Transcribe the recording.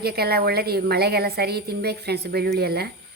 ಆರೋಗ್ಯಕ್ಕೆಲ್ಲ ಒಳ್ಳೇದು. ಈ ಮಳೆಗೆಲ್ಲ ಸರಿ ತಿನ್ಬೇಕು ಫ್ರೆಂಡ್ಸ್ ಬೆಳ್ಳುಳ್ಳಿ ಎಲ್ಲ.